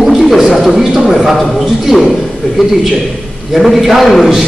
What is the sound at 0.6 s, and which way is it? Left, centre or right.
A man's voice, centre.